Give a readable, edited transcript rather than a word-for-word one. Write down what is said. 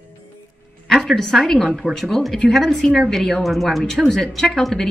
After deciding on Portugal, if you haven't seen our video on why we chose it, check out the video.